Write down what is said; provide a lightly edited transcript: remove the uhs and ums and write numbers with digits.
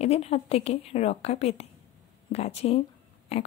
এদের হাত থেকে রক্ষা পেতে গাছে।